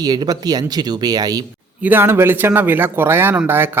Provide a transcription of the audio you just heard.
75 രൂപയായി. ഇതാണ് വെളിച്ചെണ്ണ വില കുറയാനുണ്ടായ.